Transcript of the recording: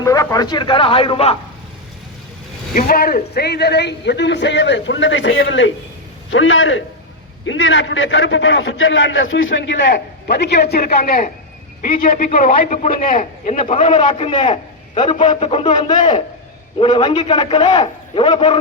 ரூபாய் குறைச்சிருக்காரு, 1000 ரூபாய். இவ்வாறு செய்ததை எதுவும் செய்யவில்லை, சொன்னதை செய்யவில்லை. சொன்னாரு, இந்திய நாட்டுடைய கருப்பு பணம் சுவிட்சர்லாந்துல சுவிஸ் வங்கியில பதுக்கி வச்சிருக்காங்க, பிஜேபிக்கு ஒரு வாய்ப்பு கொடுங்க, என்ன பிரதமர் ஆக்குங்க, கருப்பு பணத்தை கொண்டு வந்து உங்களுடைய வங்கி கணக்குல எவ்வளவு போடுறோம்?